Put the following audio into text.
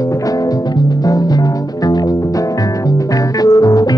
(no speech)